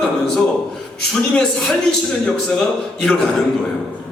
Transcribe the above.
가면서 주님의 살리시는 역사가 일어나는 거예요.